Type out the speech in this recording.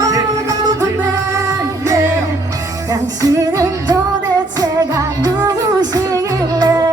당신은 도대체가 누구시길래?